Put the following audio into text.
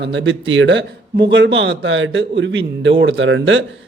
ഭിത്തിയുടെ മുകൾ ഭാഗത്തായിട്ട് ഒരു വിൻഡോ കൊടുത്തിട്ടുണ്ട്.